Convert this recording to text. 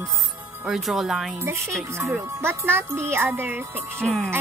Or draw lines. The shapes group, but not the other thick shapes.